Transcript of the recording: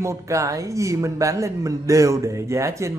Một cái gì mình bán lên mình đều để giá trên.